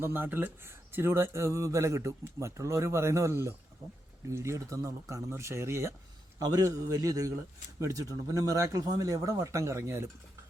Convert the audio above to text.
നാട്ടിൽ ഇച്ചിരി കൂടെ വില കിട്ടും, മറ്റുള്ളവർ പറയുന്ന പോലല്ലോ. അപ്പം വീഡിയോ എടുത്തെന്നുള്ളൂ, കാണുന്നവർ ഷെയർ ചെയ്യുക. അവർ വലിയ തൈകൾ മേടിച്ചിട്ടുണ്ട്. പിന്നെ മിറാക്കിൾ ഫാമിൽ എവിടെ വട്ടം കറങ്ങിയാലും